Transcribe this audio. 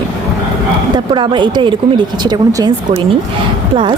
তারপর আবার এটা এরকমই রেখেছি, এটা কোনো চেঞ্জ করিনি। প্লাস।